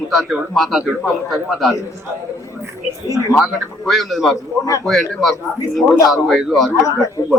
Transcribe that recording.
ముత్తాతేవుడు, మా తాతేవుడు, మా ముత్తాత, మా దాద. మాకంటే ఇప్పుడు కోయ ఉన్నది. మాకు కోయ అంటే మాకు 3, 4, 5, 6, 7 కట్టుకుని.